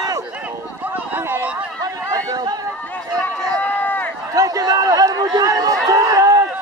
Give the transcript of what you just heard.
Okay. Take him out! Adam, we get.